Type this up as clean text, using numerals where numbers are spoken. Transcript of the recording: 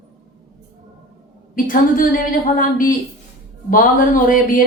Bir tanıdığın evine falan, bir bağların oraya bir yere.